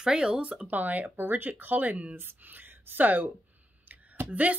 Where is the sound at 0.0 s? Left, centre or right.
Right.